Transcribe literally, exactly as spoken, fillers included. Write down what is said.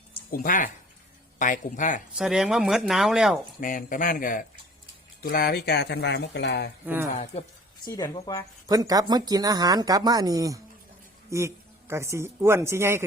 กุมภาปลายกุมภา แสดงว่าเหมือดหนาวแล้ว แมนประมาณกับตุลาพฤศจิกาธันวามกรากุมภาเกือบสี่เดือนกว่า เพิ่นกลับมากินอาหารกลับมาอันนี้ อีกก็สิอ้วนสิใหญ่ขึ้น.